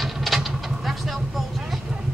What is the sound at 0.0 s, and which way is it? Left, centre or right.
Vehicle, centre.